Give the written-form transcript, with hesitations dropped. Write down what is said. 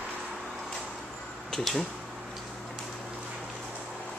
Kitchen.